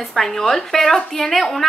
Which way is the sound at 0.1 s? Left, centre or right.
Centre.